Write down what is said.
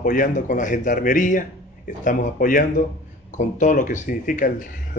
Apoyando con la gendarmería, estamos apoyando con todo lo que significa el